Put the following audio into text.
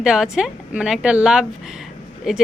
দেওয়া আছে, মানে একটা লাভ, এই যে।